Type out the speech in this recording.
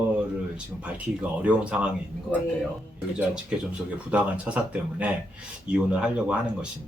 를 지금 밝히기가 어려운 상황에 있는 것 같아요. 배우자 직계존속의 부당한 처사 때문에 이혼을 하려고 하는 것인지.